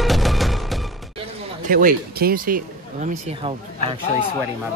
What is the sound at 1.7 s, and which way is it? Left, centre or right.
Speech, right.